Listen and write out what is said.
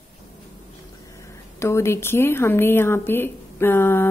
तो देखिए हमने यहाँ पे